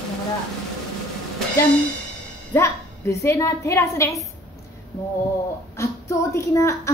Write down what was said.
じゃん、ザ・ブセナテラスです。もう圧倒的な。